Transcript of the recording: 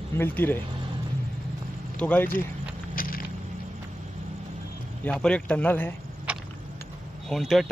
मिलती रहे। तो गाइस जी यहाँ पर एक टनल है, हॉन्टेड।